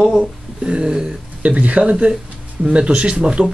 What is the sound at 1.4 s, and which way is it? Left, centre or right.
Speech, right.